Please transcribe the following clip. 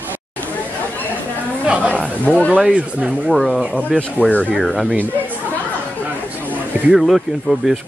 More glaze, I mean, more bisqueware here. I mean, if you're looking for bisque.